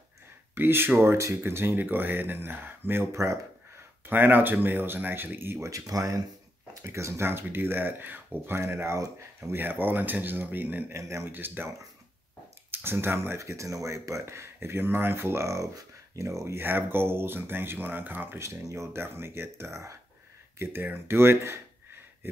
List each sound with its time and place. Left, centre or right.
0.6 s speech: right
5.7 s speech: right
6.8 s speech: right
7.2 s speech: right
10.9 s speech: right
11.2 s speech: right
12.8 s speech: right
16.5 s speech: right
18.4 s speech: right
20.5 s speech: right